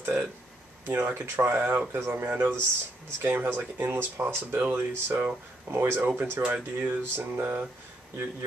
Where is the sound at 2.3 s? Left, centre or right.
Right.